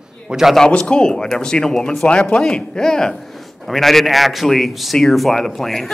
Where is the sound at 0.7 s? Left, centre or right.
Centre.